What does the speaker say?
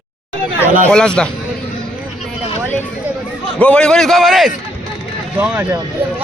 Palash da. Go Boris, Boris, go Boris.